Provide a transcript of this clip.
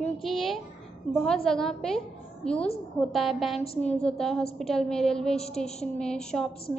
क्योंकि ये बहुत जगह पे यूज़ होता है, बैंक्स में यूज़ होता है, हॉस्पिटल में, रेलवे स्टेशन में, शॉप्स में।